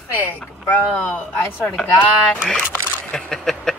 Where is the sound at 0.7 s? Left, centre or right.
Left.